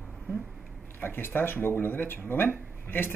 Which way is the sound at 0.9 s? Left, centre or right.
Left.